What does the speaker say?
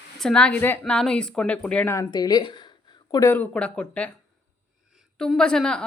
ಚೆನ್ನಾಗಿದೆ. ನಾನು ಈಸ್ಕೊಂಡೆ ಕುಡಿಯೋಣ ಅಂತೇಳಿ, ಕುಡಿಯೋರ್ಗೂ ಕೂಡ ಕೊಟ್ಟೆ. ತುಂಬ ಜನ.